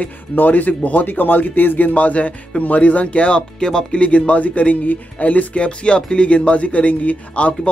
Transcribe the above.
Norris एक बहुत ही कमाल की तेज गेंदबाज है। फिर मरीजान कैप आपके लिए गेंदबाजी करेंगी, एलिस कैप्सी आपके लिए गेंदबाजी करेंगी। आपके पास।